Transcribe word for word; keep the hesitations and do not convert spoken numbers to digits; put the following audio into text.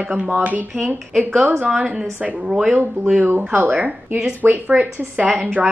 Like a mauvey pink. It goes on in this like royal blue color. You just wait for it to set and dry.